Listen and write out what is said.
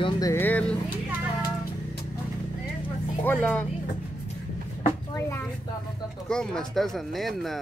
De él. Hola. Hola. ¿Cómo está esa nena?